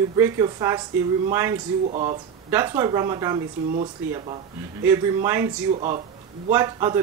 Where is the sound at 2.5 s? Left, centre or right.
Centre.